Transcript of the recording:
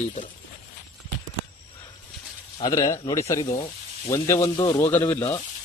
ಈ ಥರ. ಆದರೆ ನೋಡಿ ಸರ್, ಇದು ಒಂದೇ ಒಂದು ರೋಗನೂ ಇಲ್ಲ.